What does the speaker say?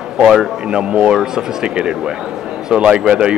or in a more sophisticated way. So like whether you